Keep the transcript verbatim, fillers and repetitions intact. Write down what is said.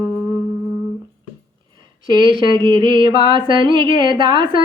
Sheshagiri ವಾಸನಿಗೆ Dasa.